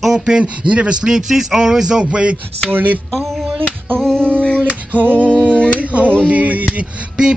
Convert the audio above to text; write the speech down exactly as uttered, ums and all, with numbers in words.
Open, he never sleeps, he's always awake. So live holy, holy, holy, holy. People.